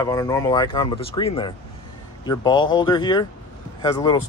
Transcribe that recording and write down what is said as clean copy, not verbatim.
On a normal Icon with a screen there. Your ball holder here has a little